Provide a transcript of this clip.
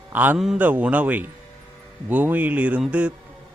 அந்த உணவை பூமியிலிருந்து.